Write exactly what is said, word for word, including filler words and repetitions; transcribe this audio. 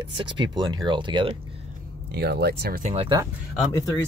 Six people in here altogether. You got lights and everything like that. Um, if there is